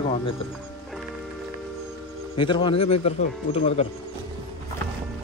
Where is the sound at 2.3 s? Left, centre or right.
Centre.